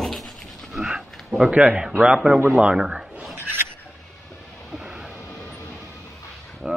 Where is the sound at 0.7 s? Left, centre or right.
Centre.